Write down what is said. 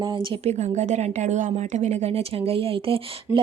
అని చెప్పి గంగాధర్ అంటాడు. ఆ మాట వినగానే చెంగయ్య అయితే.